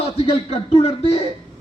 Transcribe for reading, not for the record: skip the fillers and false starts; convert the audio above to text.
வாசிகள் கற்றுணர்ந்து.